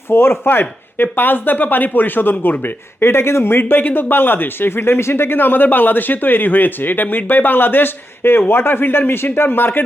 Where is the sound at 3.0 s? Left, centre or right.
Left.